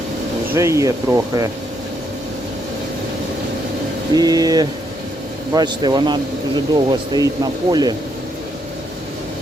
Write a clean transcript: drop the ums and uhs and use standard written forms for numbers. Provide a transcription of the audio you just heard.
Вже є трохи. І бачите, вона дуже довго стоїть на полі.